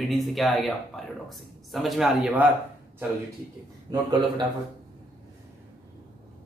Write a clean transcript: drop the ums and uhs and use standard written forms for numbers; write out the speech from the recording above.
से क्या आ गया? पायरिडॉक्सिन। समझ में आ रही है बात? चलो जी ठीक है, नोट कर लो फटाफट।